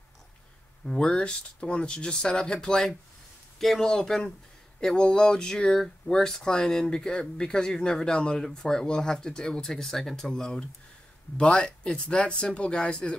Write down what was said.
Wurst, the one that you just set up. Hit play. Game will open. It will load your Wurst client in because you've never downloaded it before. It will take a second to load. But it's that simple, guys.